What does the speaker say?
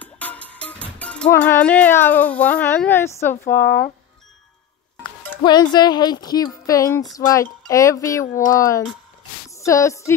100 out of 100 so far. Wednesday hates cute things like everyone. So she